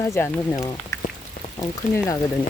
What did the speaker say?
하지 않으면 큰일 나거든요.